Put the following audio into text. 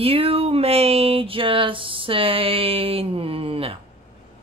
You may just say no.